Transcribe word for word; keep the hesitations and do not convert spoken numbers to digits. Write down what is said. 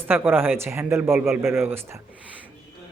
করা হয়েছে, হ্যান্ডেল বল বাল্বের ব্যবস্থা।